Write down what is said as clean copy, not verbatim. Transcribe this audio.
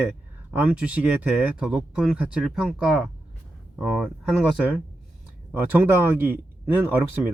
암 주식에 대해 더 높은 가치를 평가하는 것을 정당하기는 어렵습니다.